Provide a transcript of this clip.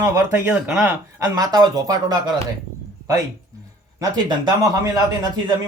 વર થઈ ગયા છે ઘણા, અને માતાઓ ઝોપાટોડા કરે છે ભાઈ. નથી ધંધામાં હમી લાવતી, નથી જમીન.